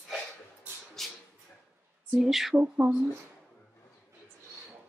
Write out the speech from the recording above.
没说话。